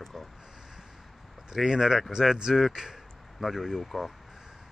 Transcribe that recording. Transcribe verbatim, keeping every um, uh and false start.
A, a trénerek, az edzők, nagyon jók a.